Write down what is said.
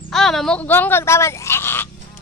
Ah, mamukgong kag taman.